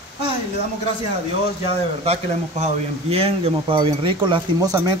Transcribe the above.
Ay, le damos gracias a Dios, ya de verdad que le hemos pasado bien, bien, le hemos pasado bien rico. Lastimosamente.